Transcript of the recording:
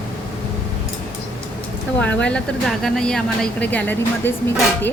तर वाळवायला तर जागा नाही आहे आम्हाला, इकडे गॅलरीमध्येच मी घालते.